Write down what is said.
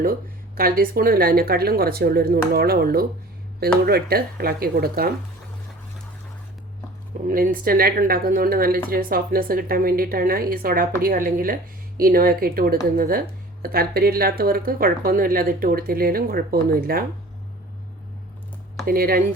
കാൽ ടീസ്പൂണും ഇല്ല, അതിനെക്കാട്ടിലും കുറച്ചേ ഉള്ളൂ, ഒരു നുള്ളോളം ഉള്ളൂ. അപ്പോൾ ഇതുകൂടെ ഇട്ട് ഇളക്കി കൊടുക്കാം. നമ്മൾ ഇൻസ്റ്റൻ്റായിട്ട് ഉണ്ടാക്കുന്നതുകൊണ്ട് നല്ല ഇച്ചിരി സോഫ്റ്റ്നെസ് കിട്ടാൻ വേണ്ടിയിട്ടാണ് ഈ സോഡാപ്പൊടിയോ അല്ലെങ്കിൽ ഇനോയൊക്കെ ഇട്ട് കൊടുക്കുന്നത്. താല്പര്യമില്ലാത്തവർക്ക് കുഴപ്പമൊന്നുമില്ല, അത് ഇട്ട് കൊടുത്തില്ലെങ്കിലും കുഴപ്പമൊന്നുമില്ല. പിന്നെ ഒരു 5